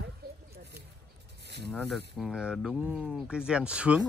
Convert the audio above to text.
Nó được đúng cái gen sướng.